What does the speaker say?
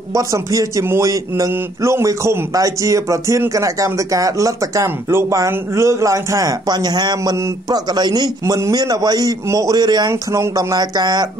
បទសម្ភាសន៍ជាមួយនឹងលោកមេឃុំដែលជាប្រធានគណៈកម្មាធិការលទ្ធកម្ម លោកបានលើកឡើងថា បញ្ហាមិនប្រក្រតីនេះមិនមានអ្វីមករារាំងក្នុងដំណើរការ។